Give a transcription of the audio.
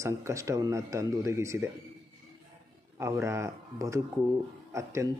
ಸಂಕಷ್ಟವನ್ನು ತಂದು ಒದಗಿಸಿದೆ. ಅವರ ಬದುಕು ಅತ್ಯಂತ.